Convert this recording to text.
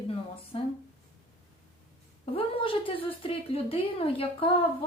Відносин. Ви можете зустріти людину, яка